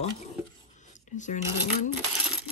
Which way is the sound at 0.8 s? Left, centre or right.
Left.